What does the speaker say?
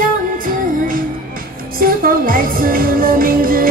子，是否来迟了明日？